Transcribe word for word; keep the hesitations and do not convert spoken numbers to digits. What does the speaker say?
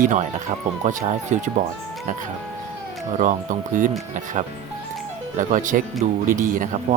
หน่อยนะครับ ผมก็ใช้ฟิวเจอร์บอร์ดนะครับ รองตรงพื้นนะครับ แล้วก็เช็คดูดีๆนะครับ